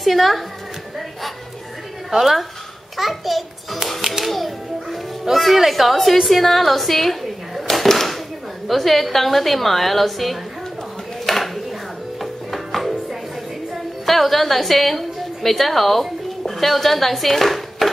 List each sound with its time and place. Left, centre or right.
0.0 s a woman's voice: centre
2.0 s a child's voice: centre
4.0 s music: centre
4.3 s music: centre
5.3 s a woman's voice: centre
5.7 s a woman's voice: centre
7.6 s a sound: centre
8.6 s a woman's voice: centre
11.2 s a sound: centre
12.2 s music: centre
14.0 s a woman's voice: centre